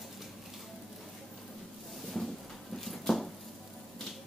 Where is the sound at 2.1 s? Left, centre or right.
Centre.